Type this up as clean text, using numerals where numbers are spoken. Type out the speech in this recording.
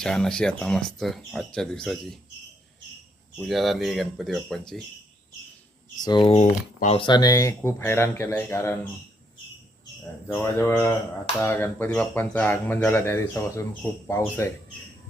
छान अशी आता मस्त आजच्या दिवसाची पूजा झाली गणपती बाप्पांची. सो पावसाने खूप हैराण केलं आहे, कारण जवळजवळ आता गणपती बाप्पांचं आगमन झालं त्या दिवसापासून खूप पाऊस आहे.